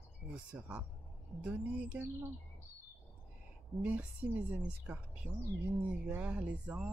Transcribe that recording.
Vous sera donné également. Merci mes amis scorpions, l'univers, les anges.